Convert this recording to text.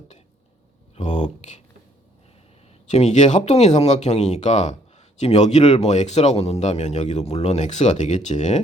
이렇게. 지금 이게 합동인 삼각형이니까 지금 여기를 뭐 x라고 놓는다면 여기도 물론 x가 되겠지.